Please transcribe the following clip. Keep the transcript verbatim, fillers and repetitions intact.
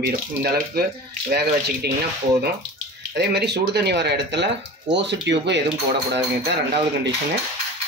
இந்த அளவுக்கு வேக வச்சுக்கிட்டிங்கன்னா போதும். அதே மாதிரி சுடு தண்ணி வர இடத்துல ஓசு டியூப்பு எதுவும் போடக்கூடாதுங்க. இதுதான் ரெண்டாவது கண்டிஷனு.